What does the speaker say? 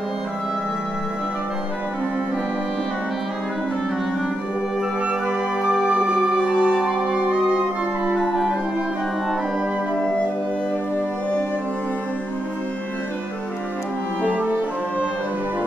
(no speech)